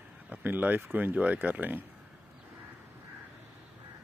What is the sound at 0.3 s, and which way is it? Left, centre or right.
Speech, right.